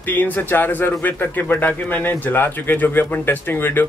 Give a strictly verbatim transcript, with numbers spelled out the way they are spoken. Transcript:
तीन से चार हजार रुपए तक के पटाखे मैंने जला चुके हैं, जो भी अपन टेस्टिंग वीडियो।